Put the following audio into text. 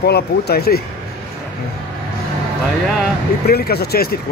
Pola puta ili... Pa ja... I prilika za čestitku.